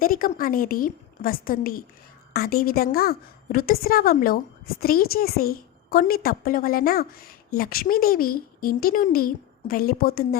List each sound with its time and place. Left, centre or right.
0.0 s a woman's voice: left